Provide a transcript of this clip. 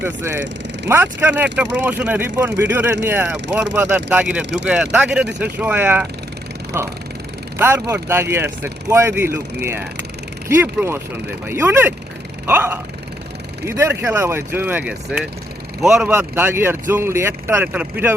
মাঝখানে একটা প্রমোশনে রিপন ভিডিওরে নিয়ে বরবাদ আর দাগিরে ঢুকে দাগিরে দিছে সোয়া। তারপর দাগি আসছে কয়েদি লুক নিয়ে। কি প্রমোশন রে ভাই, ইউনিক। হ্যাঁ, ঈদের খেলা ভাই জমে গেছে। বরবাদ, দাগি আর জঙ্গলি একটার একটার পিঠা।